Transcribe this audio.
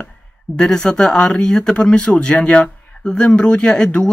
derisa të arrihet të përmirësohet gjendja dhe mbrojtja e duhur.